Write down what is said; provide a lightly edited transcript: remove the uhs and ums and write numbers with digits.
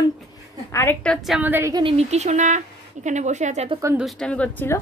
আরেকটা হচ্ছে আমাদের এখানে মিকি সোনা এখানে বসে আছে, এতক্ষণ দুষ্টামি করছিল।